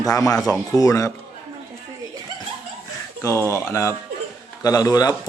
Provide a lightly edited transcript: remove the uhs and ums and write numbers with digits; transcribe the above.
เท้ามาสองคู่นะครับ ก็นะครับ ก็ลองดูนะครับ